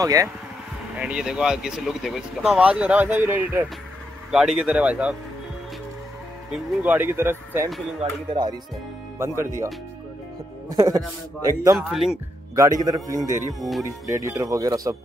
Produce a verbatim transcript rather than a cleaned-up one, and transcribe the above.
हो गया। एंड ये देखो आगे से लुक देखो इसका, आवाज कर रहा है भाई साहब रेडिएटर गाड़ी की तरह भाई साहब, बिल्कुल गाड़ी की तरह सेम फीलिंग गाड़ी की तरह आ रही है इसमें। बंद कर दिया एकदम फीलिंग गाड़ी की तरह फीलिंग दे रही है पूरी, रेडिएटर वगैरह सब।